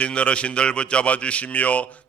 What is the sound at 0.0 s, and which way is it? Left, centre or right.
Speech, left.